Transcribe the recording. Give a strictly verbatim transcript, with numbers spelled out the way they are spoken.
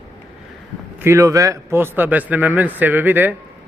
Filo ve posta beslememin sebebi de.